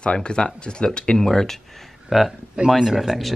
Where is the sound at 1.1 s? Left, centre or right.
Centre.